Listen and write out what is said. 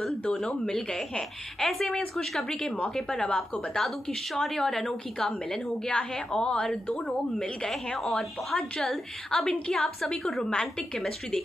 दोनों मिल गए हैं। ऐसे में इस खुशखबरी के मौके पर अब आपको बता दूं कि शौर्य और अनोखी का मिलन हो गया है और दोनों मिल गए हैं और बहुत जल्द अब इनकी आप सभी को रोमांटिक केमिस्ट्री।